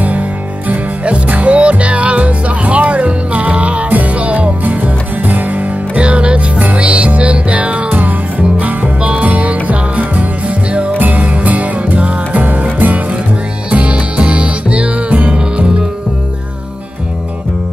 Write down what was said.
As cold as the heart of my soul, and it's freezing down through my bones. I'm still not breathing now.